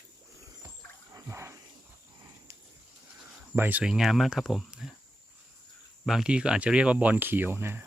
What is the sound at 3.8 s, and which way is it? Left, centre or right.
Speech, centre.